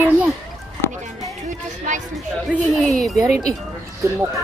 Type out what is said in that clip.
Mit einer Tüte schmeißen. Wih, biarin ih, gemuk.